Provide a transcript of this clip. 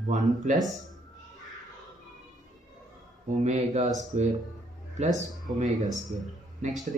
1 plus omega square plus omega square. Next.